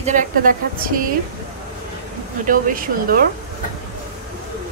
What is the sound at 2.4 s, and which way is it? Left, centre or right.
Speech, right.